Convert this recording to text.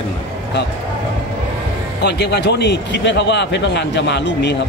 ครับ ก่อนเกมการชกนี่คิดไหมครับว่าเพชรพะงันจะมาลูกนี้ครับ